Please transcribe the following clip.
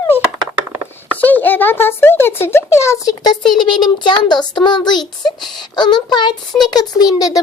Mi? Ben pastayı getirdim. Birazcık da Seli benim can dostum olduğu için onun partisine katılayım dedim.